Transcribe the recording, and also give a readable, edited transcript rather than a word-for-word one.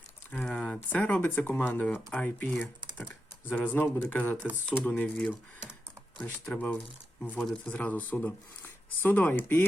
Це робиться командою IP. Так, зараз знову буде казати, sudo не ввів. Значить, треба вводити зразу sudo. Sudo IP.